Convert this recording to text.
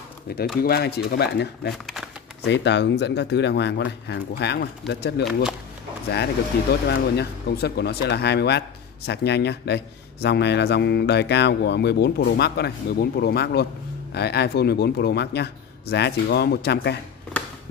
Gửi tới quý các bác anh chị và các bạn nhé. Đây, giấy tờ hướng dẫn các thứ đàng hoàng quá này, hàng của hãng mà, rất chất lượng luôn. Giá thì cực kỳ tốt cho bác luôn nhá. Công suất của nó sẽ là 20W, sạc nhanh nhá. Đây, dòng này là dòng đời cao của 14 Pro Max có này, 14 Pro Max luôn. Đấy, iPhone 14 Pro Max nhá. Giá chỉ có 100k.